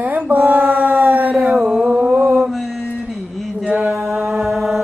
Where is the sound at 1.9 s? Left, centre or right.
Right.